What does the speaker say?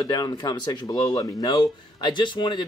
Down in the comment section below, let me know. I just wanted to